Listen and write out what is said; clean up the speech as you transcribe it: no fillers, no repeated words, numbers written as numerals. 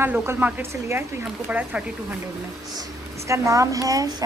Local market से लिया है तो ये हमको पड़ा है 3200 में। इसका नाम है।